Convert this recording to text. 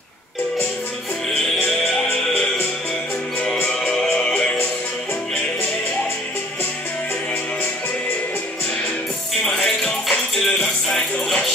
See my head come through to the left side.